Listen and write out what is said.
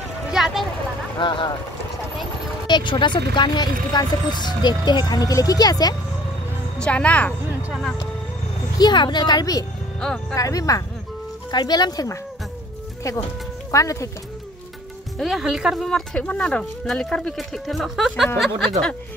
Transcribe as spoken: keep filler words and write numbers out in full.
मुझे आता है ना चलाना? हाँ हाँ। अच्छा, thank you. एक छोटा सा दुकान है, इस दुकान से कुछ देखते हैं खाने के लिए। की क्या है? चना। चना। কি হয় আপোনাৰ? কাৰ্বি? কাৰ্বি মা, কাৰ্বি আলাম থেক মা থেকো কোৱান থেকে। এই হালি কার্বি মার থেক মানা ro nali karbi ke thek thelo।